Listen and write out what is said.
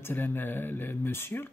مثلا المسيو.